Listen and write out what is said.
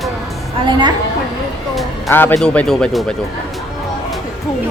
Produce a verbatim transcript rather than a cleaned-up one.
อะไรนะ อ่าไปดูไปดูไปดูไปดู ถุง